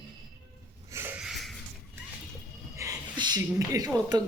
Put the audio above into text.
সিংহের মতো।